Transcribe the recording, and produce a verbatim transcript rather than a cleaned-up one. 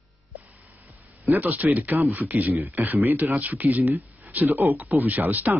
Net als Tweede Kamerverkiezingen en gemeenteraadsverkiezingen zijn er ook provinciale staten.